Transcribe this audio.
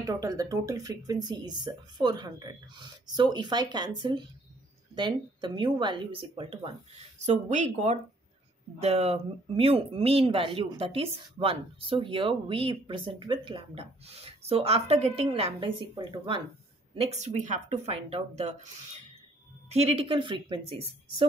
The total frequency is 400. So if I cancel, then the mu value is equal to 1. So we got the mu mean value, that is 1. So here we present with lambda. So after getting lambda is equal to 1, next we have to find out the theoretical frequencies. So